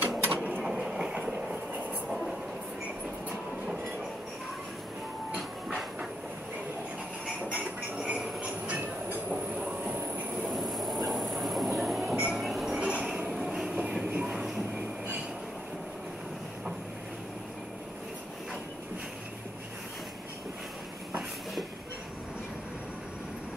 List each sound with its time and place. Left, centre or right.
0.2 s a sound: right
0.7 s train: centre
7.4 s train: centre
8.7 s train: right
9.3 s train: centre
10.5 s a sound: centre
11.1 s train: centre